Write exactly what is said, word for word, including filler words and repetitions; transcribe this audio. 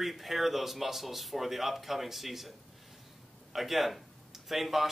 Prepare those muscles for the upcoming season. Again, Thane Bosch.